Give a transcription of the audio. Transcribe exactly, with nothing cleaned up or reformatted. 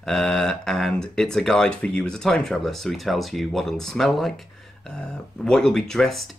Uh, and it's a guide for you as a time traveller. So he tells you what it'll smell like, uh, what you'll be dressed